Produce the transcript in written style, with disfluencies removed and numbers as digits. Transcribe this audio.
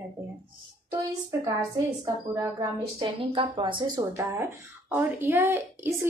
कहते हैं। तो इस प्रकार से इसका पूरा ग्राम स्टेनिंग का प्रोसेस होता है और यह इस।